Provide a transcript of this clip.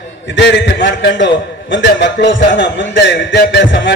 ಇದೇ ರೀತಿ ಮಾಡ್ಕೊಂಡು ಮುಂದೆ ಮಕ್ಕಳು ಸಹ ಮುಂದೆ ವಿದ್ಯಾಭ್ಯಾಸ ಮಾಡಿ.